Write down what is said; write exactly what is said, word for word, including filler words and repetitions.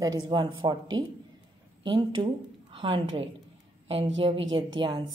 That is one forty into hundred, and here we get the answer.